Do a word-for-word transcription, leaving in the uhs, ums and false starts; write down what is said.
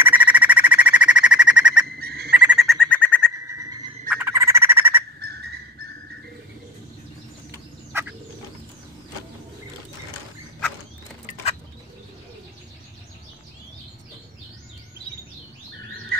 (no speech)